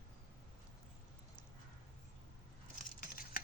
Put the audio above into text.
(no speech)